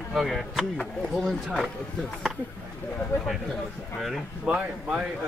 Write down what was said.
Okay. To you. Pull in tight like this. Okay. Ready? My.